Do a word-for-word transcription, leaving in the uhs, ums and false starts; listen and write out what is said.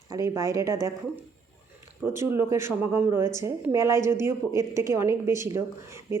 আর এই বাইরেটা দেখো, প্রচুর লোকের সমাগম রয়েছে। মেলায় যদিও এর থেকে অনেক বেশি লোক।